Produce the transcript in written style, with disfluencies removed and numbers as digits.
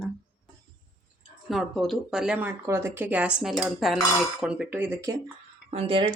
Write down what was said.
ನೋಡ್ಬೋದು, ಪಲ್ಯ ಮಾಡ್ಕೊಳ್ಳೋದಕ್ಕೆ ಗ್ಯಾಸ್ ಮೇಲೆ ಒಂದು ಪ್ಯಾನನ್ನು ಇಟ್ಕೊಂಡ್ಬಿಟ್ಟು ಇದಕ್ಕೆ ಒಂದೆರಡು.